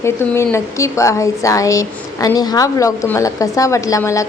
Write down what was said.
हे तुम्ही नक्की पाहायचं आहे. आणि हा व्लॉग तुम्हाला कसा वाटला मला.